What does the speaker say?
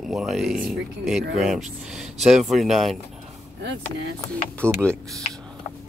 198 grams. $7.49. That looks nasty. Publix.